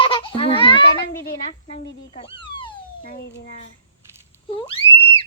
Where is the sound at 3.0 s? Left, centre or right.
Left.